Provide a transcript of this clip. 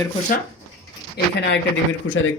খোসা, এইখানে আরেকটা ডিমের খোসা দেখতে।